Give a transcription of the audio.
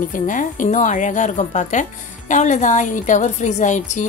பண்ணிக்கோங்க, இன்னும் அழகாக இருக்கும் பார்க்க. அவ்வளோதான், 8 ஹவர் ஃப்ரீஸ் ஆகிடுச்சு.